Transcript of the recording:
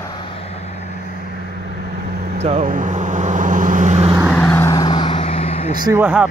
So we'll see what happens.